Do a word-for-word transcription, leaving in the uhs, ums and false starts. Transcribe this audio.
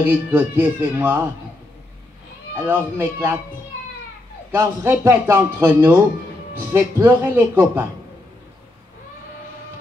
Marguerite Gautier, c'est moi. Alors je m'éclate. Quand je répète entre nous, je fais pleurer les copains.